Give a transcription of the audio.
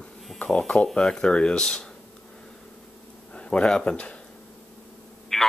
We'll call Colt back. There he is. What happened?